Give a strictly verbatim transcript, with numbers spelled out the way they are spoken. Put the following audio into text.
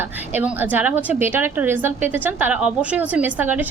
এবং যারা হচ্ছে বেটার একটা রেজাল্ট পেতে চান, তারা অবশ্যই হচ্ছে মেস্তা গার্ডের।